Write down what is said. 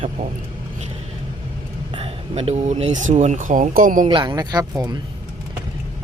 ครับผม มาดูในส่วนของกล้องมองหลังนะครับผม